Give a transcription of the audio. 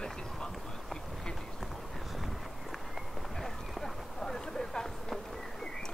It's a bit fanciful.